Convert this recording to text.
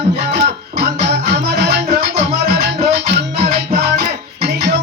அந்த அமரர் என்றும் குமரர் என்றும் அன்னரை தானே நீயும்.